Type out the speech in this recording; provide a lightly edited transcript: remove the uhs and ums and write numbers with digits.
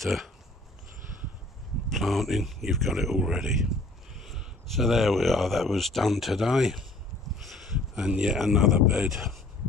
Planting, you've got it already. So there we are, that was done today, and yet another bed.